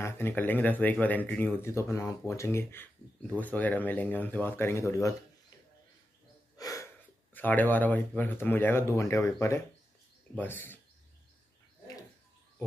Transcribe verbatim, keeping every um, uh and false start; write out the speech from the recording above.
यहाँ से निकल लेंगे, दस बजे के बाद एंट्री नहीं होती, तो अपन वहाँ पहुँचेंगे, दोस्त वगैरह मिलेंगे, उनसे बात करेंगे थोड़ी बहुत। साढ़े बारह बजे पेपर ख़त्म हो जाएगा, दो घंटे का पेपर है बस।